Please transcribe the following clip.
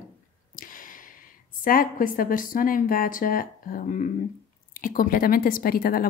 Se questa persona invece è completamente sparita dalla